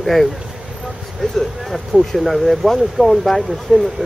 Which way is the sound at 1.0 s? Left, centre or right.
Centre.